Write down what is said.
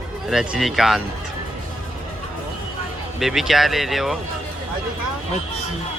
Rajinikanth. Baby, क्या ले रहे हो? मच्छी.